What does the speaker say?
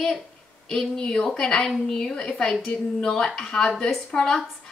It in New York, and I knew if I did not have those products,